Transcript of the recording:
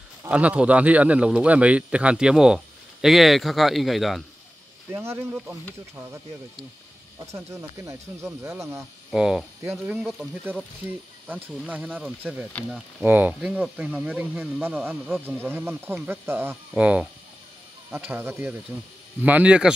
An hnathawh dan hi an en lo lo em mai te khan tia maw? Enge kha kha i ngaihdan? Tianga ring rod awm hi chu tha ka tia kei chu. A chhan chu nakin ah i chhunzawm zel ang a. Aw. Tiang ring rod awm hi chu rod khi kan chhunna hian a rawn che ve thin a. Aw. Ring rod te hnam hi ring hian man an rod zawng zawng hi man khawm vek ta a. Aw. A tha ka tia kei chu. Mahnia ka.